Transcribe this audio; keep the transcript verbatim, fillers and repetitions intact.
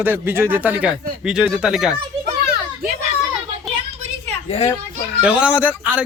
বিজয়ীদের তালিকায়, বিজয়ীদের তালিকায় এখন আমাদের আরেক।